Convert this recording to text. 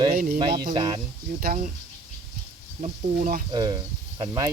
เลยหนี มา มาเพิ่ง อีสาน อยู่ทางน้ำปูเนาะ เออคันมา